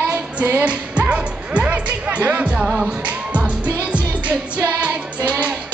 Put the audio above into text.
Hey, let me see your hands off. My bitch is attractive.